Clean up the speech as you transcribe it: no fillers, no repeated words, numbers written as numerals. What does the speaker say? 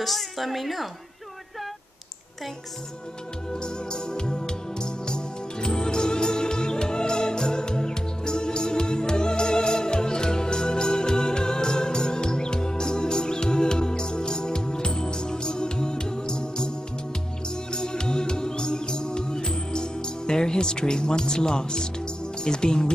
Just let me know. Thanks. Their history, once lost, is being